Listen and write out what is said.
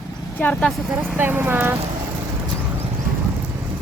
4 तासाचा रस्ता आहे मामा.